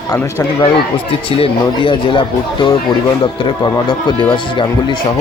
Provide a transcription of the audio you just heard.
আনুষ্ঠানিকভাবে উপস্থিত ছিলেন নদিয়া জেলা পূর্ত ও পরিবহন দপ্তরের কর্মাধ্যক্ষ দেবাশিস গাঙ্গুলি সহ।